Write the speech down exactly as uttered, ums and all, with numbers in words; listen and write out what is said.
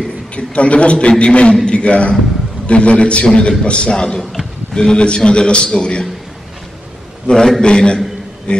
Che tante volte dimentica delle lezioni del passato, delle lezioni della storia. Allora è bene.